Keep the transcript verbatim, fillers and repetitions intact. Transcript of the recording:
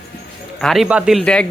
হাঁড়ি পাতিল ডেক।